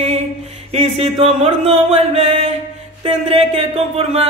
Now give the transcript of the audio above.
Y si tu amor no vuelve, tendré que conformarme.